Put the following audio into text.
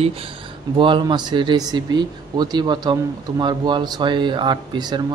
বোয়াল মাছের রেসিপি। অতি প্রথম তোমার বোয়াল 6-8 পিসের।